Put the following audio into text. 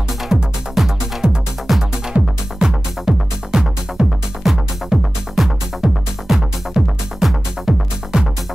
(no speech)